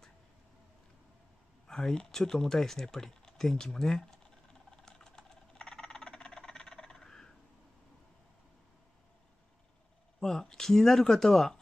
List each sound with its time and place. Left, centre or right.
1.7 s speech: centre
4.6 s a sound: centre
10.2 s speech: centre